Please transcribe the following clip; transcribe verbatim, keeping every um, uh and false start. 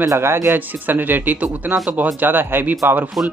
में लगाया गया है six hundred eighty, तो उतना तो बहुत ज़्यादा हैवी पावरफुल।